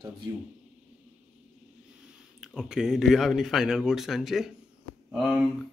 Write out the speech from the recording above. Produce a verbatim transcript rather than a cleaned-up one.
Of view. Okay, do you have any final words, Sanjay? Um,